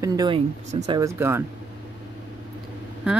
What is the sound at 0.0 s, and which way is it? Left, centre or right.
Speech, centre.